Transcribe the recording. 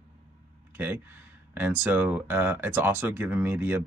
Okay, and so it's also giving me the